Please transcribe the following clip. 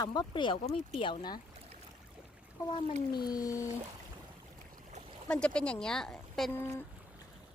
ามว่าเปลี่ยวก็ไม่เปลี่ยวนะ เพราะว่ามันจะเป็นอย่างเงี้ย เป็น